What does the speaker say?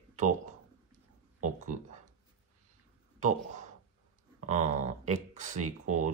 と置くと、x イコール。